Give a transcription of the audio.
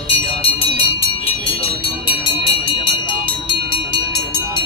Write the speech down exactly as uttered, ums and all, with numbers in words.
யார் மனம் தரும் தெய்வ வடிவம் தரும் வஞ்சமெல்லாம் இனம் தரும் நல்லன எல்லாம்.